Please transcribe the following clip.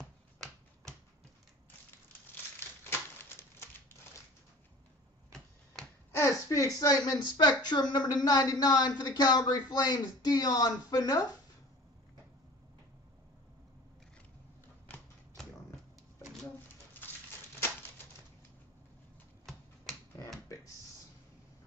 SP Excitement Spectrum number to 99 for the Calgary Flames, Dion Phaneuf. Dion Phaneuf. And base.